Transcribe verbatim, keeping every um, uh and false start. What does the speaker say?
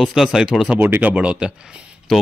उसका साइज़ थोड़ा सा बॉडी का बड़ा होता है। तो।